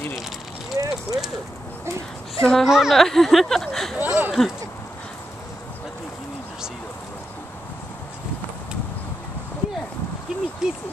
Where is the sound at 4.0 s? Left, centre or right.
Right.